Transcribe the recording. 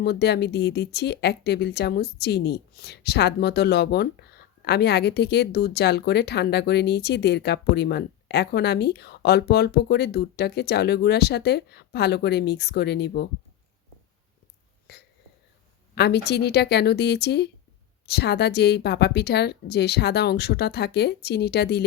মধ্যে আমি দিয়ে দিচ্ছি 1 টেবিল চামচ চিনি, স্বাদ মতো লবণ। আমি আগে থেকে দুধ জাল করে ঠান্ডা করে নিয়েছি 1.5 কাপ পরিমাণ। এখন আমি অল্প অল্প করে দুধটাকে চাউলের গুঁড়ার সাথে ভালো করে মিক্স করে নিব। আমি চিনিটা কেন দিয়েছি, সাদা যেই ভাপা পিঠার যে সাদা অংশটা থাকে চিনিটা দিলে।